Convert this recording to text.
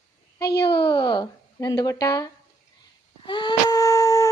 അയ്യോ, ഇതെന്ത് പൊട്ടാ?